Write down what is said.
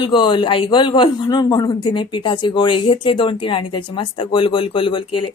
गोल आई गोल गोल म्हणून म्हणून तिने पिठाचे गोळे घेतले 2-3 आणि त्याचे मस्त गोल गोल गोल गोल केले.